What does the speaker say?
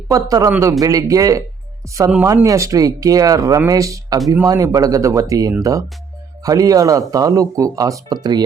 20ರಂದು ಬೆಳಿಗ್ಗೆ ಸನ್ಮಾನ್ಯ ಶ್ರೀ ಕೆಆರ್ ರಮೇಶ್ ಅಭಿಮಾನಿ ಬಳಗದ ವತಿಯಿಂದ ಹಳಿಯಾಳ ತಾಲೂಕು ಆಸ್ಪತ್ರೆಯ.